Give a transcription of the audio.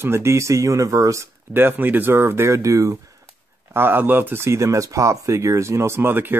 From the DC Universe definitely deserve their due. I'd love to see them as pop figures. You know, some other characters.